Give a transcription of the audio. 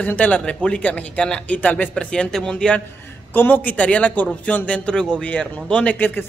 Presidente de la República Mexicana y tal vez presidente mundial, ¿cómo quitaría la corrupción dentro del gobierno? ¿Dónde crees que